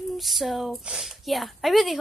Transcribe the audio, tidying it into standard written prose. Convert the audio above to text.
So, yeah, I really hope.